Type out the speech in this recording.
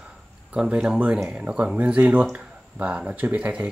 Con V50 này nó còn nguyên zin luôn và nó chưa bị thay thế.